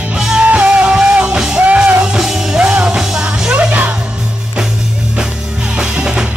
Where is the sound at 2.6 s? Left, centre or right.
Right.